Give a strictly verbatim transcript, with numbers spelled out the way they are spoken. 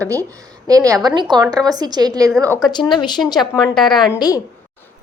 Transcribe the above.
నేను ఎవరిని కాంట్రవర్సీ చేయట్లేదు, కానీ ఒక చిన్న విషయం చెప్పమంటారా అండి?